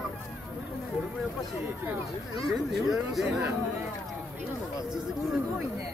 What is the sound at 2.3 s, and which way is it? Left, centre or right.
Speech, centre.